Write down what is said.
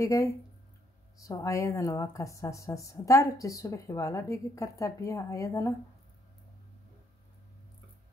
Dhigay. So ayadana waa kaasaas. Haddaa rabtid subaxi waa la dhigi kartaa biyaha ayadana.